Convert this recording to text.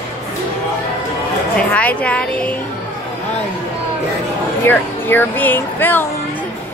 Say hi, Daddy. Hi, Daddy. You're being filmed.